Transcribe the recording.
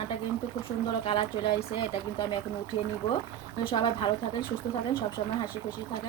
কিন্তু খুব সুন্দর কালার চলে আসছে। এটা কিন্তু আমি এখন উঠিয়ে নিব। সবাই ভালো থাকেন, সুস্থ থাকেন, সবসময় হাসি খুশি থাকেন।